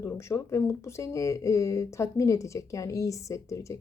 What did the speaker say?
durmuş olup ve bu seni tatmin edecek, yani iyi hissettirecek.